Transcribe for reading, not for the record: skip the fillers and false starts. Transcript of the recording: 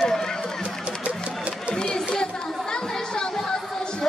第四棒三垒手编号40。